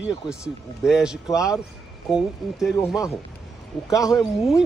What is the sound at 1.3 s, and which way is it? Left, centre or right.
Speech, centre.